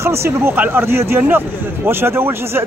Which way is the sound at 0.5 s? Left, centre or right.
Right.